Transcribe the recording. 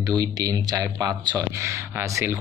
2 3 4 5 6 sell.